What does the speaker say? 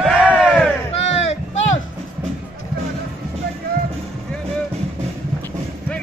Speck, Marsch!